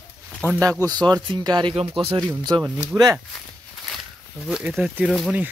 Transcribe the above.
अन्डाको searching कार्यक्रम कसरी हुन्छ भन्ने कुरा। अब यतातिर पनि।